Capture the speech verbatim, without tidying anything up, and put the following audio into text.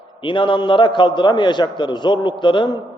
İnananlara kaldıramayacakları zorlukların